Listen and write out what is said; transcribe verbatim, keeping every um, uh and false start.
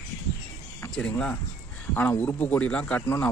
சரிங்களா? ஆனால் உறுப்பு கொடியெல்லாம் கட்டணும்னு.